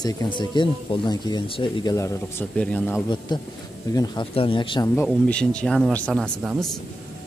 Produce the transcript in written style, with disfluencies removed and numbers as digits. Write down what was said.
Sekin-sekin qo'ldan kelgancha egalari ruxsat berganda albatta. Bugun haftani yakshanba, 15 yanvar sanasidamiz.